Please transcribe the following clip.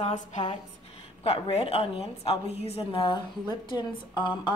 Size packs. I've got red onions. I'll be using the Lipton's.